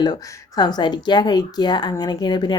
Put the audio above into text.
സംസാരിക്കുക, കഴിക്കുക, അങ്ങനെയൊക്കെയാണ്. പിന്നെ.